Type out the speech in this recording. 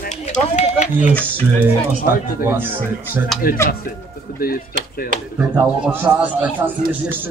I już ostatni głaz przed nim. Czasy. To wtedy jest czas przejazdu. Pytał o czas, ale czas jest jeszcze.